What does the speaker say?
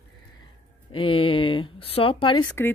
Só para inscritos.